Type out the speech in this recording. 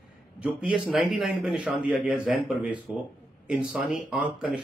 जो PS 99 पे निशान दिया गया है जैन परवेज को, इंसानी आंख का।